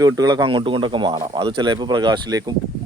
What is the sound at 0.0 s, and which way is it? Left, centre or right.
Speech, right.